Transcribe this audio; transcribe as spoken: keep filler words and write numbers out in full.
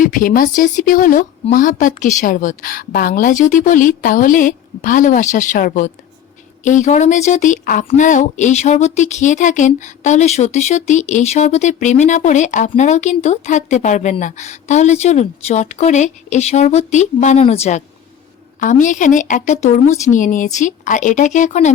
Famous recipe হলো মহাব্বাত কি শরবত। বাংলা যদি বলি তাহলে ভালোবাসার শরবত। এই গরমে যদি আপনারাও এই শরবতটি খেয়ে থাকেন তাহলে সত্যি সত্যি এই শরবতের প্রেমে না পড়ে আপনারাও কিন্তু থাকতে পারবেন না। তাহলে চলুন চট করে এই শরবতটি বানানো যাক। আমি এখানে একটা তরমুজ নিয়ে নিয়েছি আর এটাকে এখন আমি